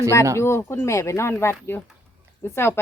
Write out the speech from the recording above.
วัดอยู่คุณแม่ไปนอนวัดอยู่ มื้อเช้าไป